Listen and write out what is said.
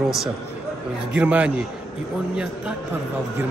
В Германии. И он меня так порвал в Германии.